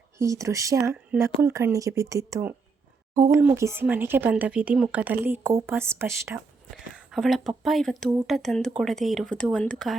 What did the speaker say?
ಈ ದೃಶ್ಯ ನಕುಲ್ ಕಣ್ಣಿಗೆ ಬಿದ್ದಿತ್ತು. ಸ್ಕೂಲ್ ಮುಗಿಸಿ ಮನೆಗೆ ಬಂದ ವಿಧಿ ಮುಖದಲ್ಲಿ ಕೋಪ ಸ್ಪಷ್ಟ. ಅವಳ ಪಪ್ಪ ಇವತ್ತು ಊಟ ತಂದು ಕೊಡದೇ ಇರುವುದು ಒಂದು ಕಾರಣ.